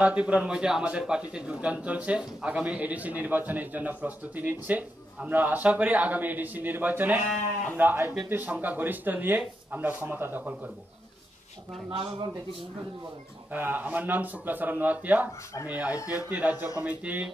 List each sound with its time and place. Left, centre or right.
0.0 s a man's voice: centre
13.5 s a man's voice: right
16.0 s speech: left
16.3 s a man's voice: right